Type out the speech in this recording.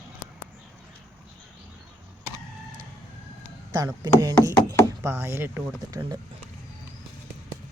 തണുപ്പിന് വേണ്ടി പായലിട്ട് കൊടുത്തിട്ടുണ്ട്.